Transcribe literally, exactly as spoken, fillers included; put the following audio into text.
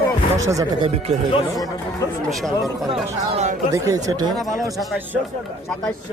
দশ হাজার টাকায় বিক্রি হয়ে গেল বিশাল বড় পাঙ্গাস। তো দেখে এই সেটে। সাতাইশশো।